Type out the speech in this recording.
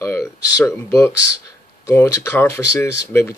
certain books, going to conferences, maybe